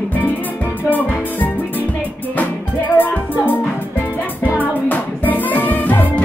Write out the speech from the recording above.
Here we go. We get naked and bare our souls. That's why we always take things slow.